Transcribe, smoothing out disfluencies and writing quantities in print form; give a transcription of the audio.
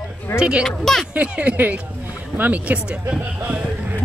Take it. Mommy kissed it.